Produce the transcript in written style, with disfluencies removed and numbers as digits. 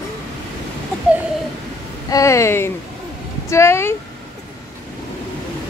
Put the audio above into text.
1, 2.